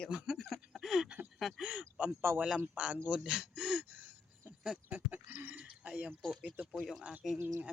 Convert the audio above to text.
Pampawalang pagod. Ayan po, ito po yung aking.